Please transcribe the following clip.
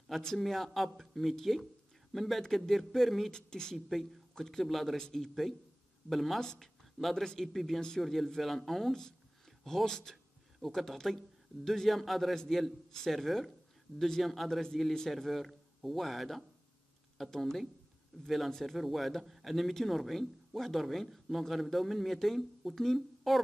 غتسميها app métier. من بعد كدير permit TCP وكتكتب l'adresse IP بال masque، l'adresse IP bien sûr ديال VLAN 11، host، وكتعطي deuxième adresse ديال ال serveur. Deuxième adresse ديال les serveurs هو هذا، attendez، VLAN serveur هو هذا، عندنا 240 41، donc غنبداو من 242.